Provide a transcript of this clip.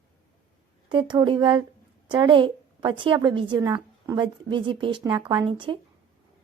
તે થોડીવાર ચડે પછી આપણે બીજી પેસ્ટ નાખવાની છે.